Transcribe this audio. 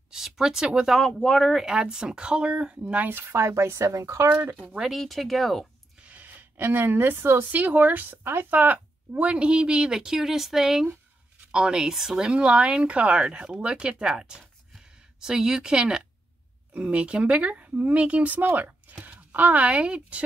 Spritz it with water, add some color, nice 5x7 card, ready to go. And then this little seahorse, I thought, wouldn't he be the cutest thing on a slimline card? Look at that. So you can make him bigger, make him smaller. I